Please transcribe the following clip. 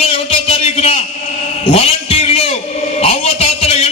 1వ తారీఖున వాలంటీర్లు అవ్వతాతల.